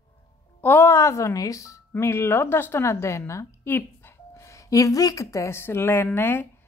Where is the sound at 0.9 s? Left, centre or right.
Left.